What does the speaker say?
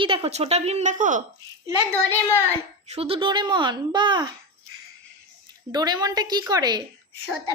কি দেখো, ছোটা ভীম দেখো? না, ডোরেমন। শুধু ডোরেমন? বাহ, ডোরেমনটা কি করে? ছোটা।